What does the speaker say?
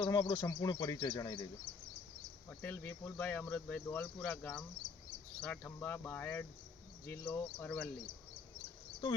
પ્રથમ આપણો સંપૂર્ણ પરિચય જણાવી દેજો. પટેલ વિપુલભાઈ અમૃતભાઈ, દોલપુરા ગામ, સાઠંબા, બાયડ, જિલ્લો અરવલ્લી. તો